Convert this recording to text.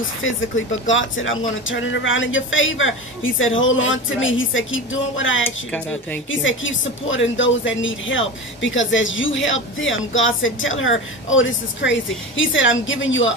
Physically, but God said, I'm going to turn it around in your favor. He said, hold on to me. He said, keep doing what I asked you to do. He said, keep supporting those that need help, because as you help them, God said, tell her, oh, this is crazy. He said, I'm giving you an